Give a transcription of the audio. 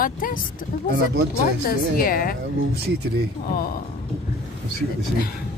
Blood test? Was it? And a blood test, yeah. We'll see today. Oh. We'll see what they say.